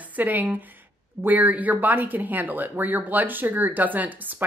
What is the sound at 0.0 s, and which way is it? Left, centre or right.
A woman's voice, right.